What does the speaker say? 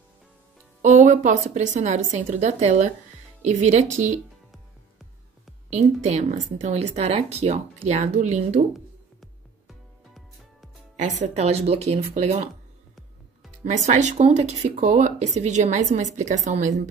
Ou eu posso pressionar o centro da tela e vir aqui em temas. Então, ele estará aqui, ó, criado, lindo. Essa tela de bloqueio não ficou legal, não. Mas faz de conta que ficou. Esse vídeo é mais uma explicação mesmo.